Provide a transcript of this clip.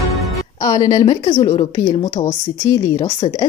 أعلن المركز الأوروبي المتوسطي لرصد.